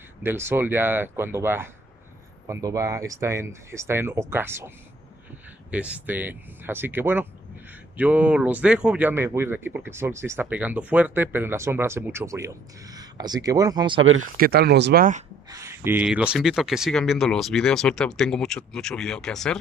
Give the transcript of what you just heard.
Del sol ya cuando va, está en ocaso. Así que bueno, yo los dejo, ya me voy de aquí porque el sol sí está pegando fuerte, pero en la sombra hace mucho frío. Así que bueno, vamos a ver qué tal nos va. Y los invito a que sigan viendo los videos. Ahorita tengo mucho, mucho video que hacer.